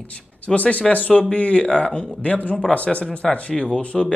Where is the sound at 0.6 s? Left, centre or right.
Left.